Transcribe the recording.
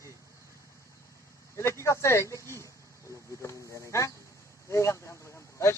এলে কি করছে? এলে কি? কোনো ভিটামিন দেয়। হ্যাঁ? এইখান থেকে।